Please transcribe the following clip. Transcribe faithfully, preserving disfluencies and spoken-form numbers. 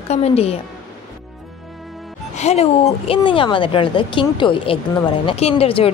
Comment ചെയ്യുക. Hello, ഇന്ന് ഞാൻ വന്നിട്ടുള്ളത് king toy egg എന്ന് പറയുന്ന കിൻഡർ ജോയുടെ.